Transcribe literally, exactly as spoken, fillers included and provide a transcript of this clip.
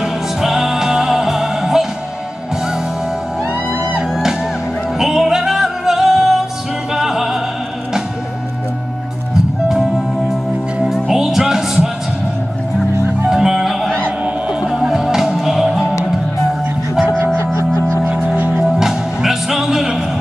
Smile. Oh, let our love survive. Oh, dry the sweat from our eyes. There's no little.